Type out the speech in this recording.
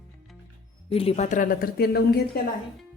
इडली पात्राला तर तेल लावून घेतलेलं आहे.